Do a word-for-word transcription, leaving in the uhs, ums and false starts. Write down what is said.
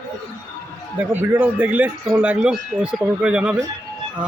দেখো, ভিডিওটা দেখলে কেমন লাগলো অবশ্যই কমেন্ট করে জানাবে।